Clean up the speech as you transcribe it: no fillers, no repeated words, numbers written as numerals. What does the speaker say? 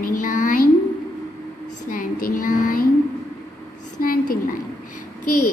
Line, slanting line, slanting line. Okay.